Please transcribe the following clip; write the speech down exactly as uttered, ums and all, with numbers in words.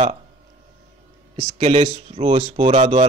स्क्लेरोस्पोरा द्वारा।